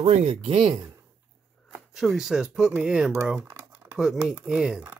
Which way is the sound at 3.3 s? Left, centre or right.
Right.